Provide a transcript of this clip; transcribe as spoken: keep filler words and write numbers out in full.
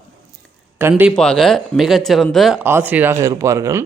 கண்டிப்பாக மிகச்சிறந்த ஆசிரியராக இருப்பார்கள்.